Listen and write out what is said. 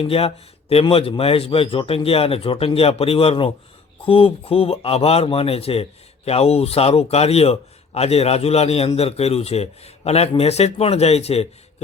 જોટંગિયા તેમજ મહેશભાઈ જોટંગિયા અને જોટંગિયા પરિવારનો ખૂબ ખૂબ આભાર માને છે કે આવું સારું કાર્ય આજે રાજુલાની અંદર કર્યું છે. અને એક મેસેજ પણ જાય છે.